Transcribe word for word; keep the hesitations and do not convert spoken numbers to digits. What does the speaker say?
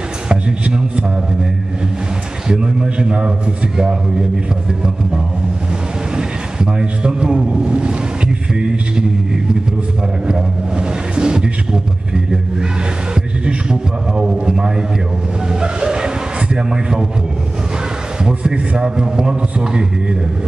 A gente não sabe, né? Eu não imaginava que o cigarro ia me fazer tanto mal. Mas tanto que fez que me trouxe para cá. Desculpa, filha. Pede desculpa ao Michael se a mãe faltou. Vocês sabem o quanto sou guerreira.